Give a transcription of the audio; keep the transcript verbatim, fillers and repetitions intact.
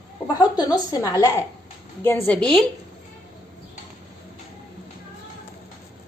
وبحط نص معلقه جنزبيل.